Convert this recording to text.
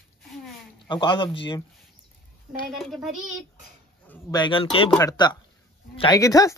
हाँ। अब का सब्जी है? बैगन के भरीत। बैगन के भरता। काय कहिथस?